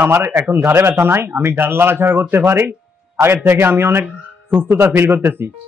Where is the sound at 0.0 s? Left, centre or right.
Right.